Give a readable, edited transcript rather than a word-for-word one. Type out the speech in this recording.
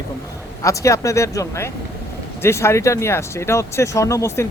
আজকে আপনাদের জন্য যে শাড়িটা নিয়ে আসছে এটা হচ্ছে স্বর্ণ মসলিন।